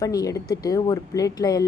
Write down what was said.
பண்ணி எடுத்துட்டு ஒரு பிளேட்டில்.